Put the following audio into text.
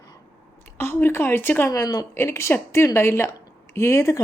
ആ ഒരു കാഴ്ച കാണാനൊന്നും എനിക്ക് ശക്തി ഉണ്ടായില്ല. ഏത്